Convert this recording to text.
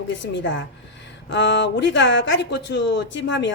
보겠습니다. 우리가 꽈리고추 찜하면.